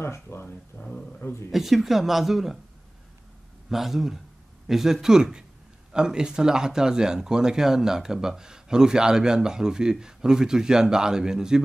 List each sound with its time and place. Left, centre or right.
0.0 s speech: left
0.7 s speech: left
1.2 s speech: left
1.5 s speech: centre
3.6 s speech: centre